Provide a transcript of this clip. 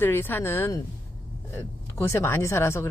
사는 곳에 많이 살아서.